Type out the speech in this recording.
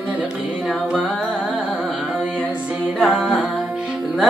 لقينا واو يا زينة.